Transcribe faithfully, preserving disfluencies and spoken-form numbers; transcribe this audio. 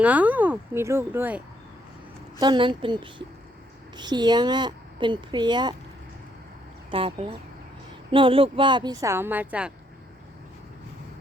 อ๋อมีลูกด้วย ต้นนั้นเป็นเพียงอะเป็นเพลี้ย ตายไปแล้ว โน่นลูกว่าพี่สาวมาจาก